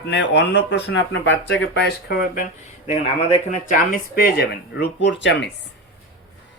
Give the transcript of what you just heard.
আপনি অন্নপ্রাশনে আপনার বাচ্চাকে পায়েস খাওয়াবেন। দেখেন আমাদের এখানে চামিচ পেয়ে যাবেন, রূপোর চামিচ।